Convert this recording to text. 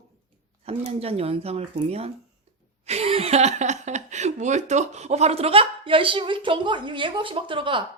3년 전 영상을 보면 뭘 또, 바로 들어가? 열심히 경고, 예고 없이 막 들어가.